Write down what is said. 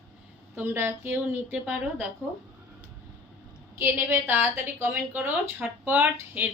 তোমরা কেউ নিতে পারো। দেখো, কে নেবে তাড়াতাড়ি কমেন্ট করো ঝটপট। এর।